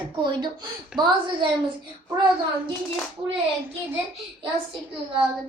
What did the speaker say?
Koydum. Bazılarımız buradan gidip buraya gidip yastıkları alıp.